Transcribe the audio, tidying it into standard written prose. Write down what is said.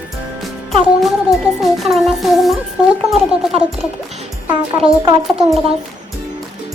കരയുന്ന ഹൃദയത്തെ സ്നേഹിക്കണം, എന്നാൽ സ്നേഹിക്കുന്ന ഹൃദയത്തെ കരയിക്കരുത്. കുറേ കോട്ട്സൊക്കെ ഉണ്ട് ഗൈസ്.